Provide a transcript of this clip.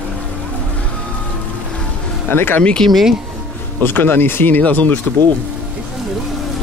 En ik heb Mickey mee. Want ze kunnen dat niet zien, hè, dat is ondersteboven.